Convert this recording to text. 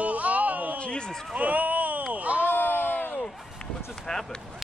Oh, Jesus Christ. Oh! Oh! What just happened?